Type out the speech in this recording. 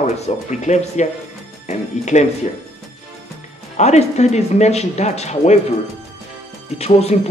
Of preeclampsia and eclampsia. Other studies mentioned that, however, it was